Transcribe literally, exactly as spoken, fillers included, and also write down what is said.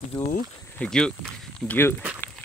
ぎゅうぎゅうぎゅう。